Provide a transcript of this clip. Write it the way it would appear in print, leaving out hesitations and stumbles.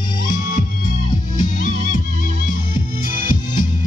(no speech)